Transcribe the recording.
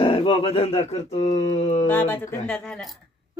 बाबा धंदा करतो. बाबाचा धंदा झाला.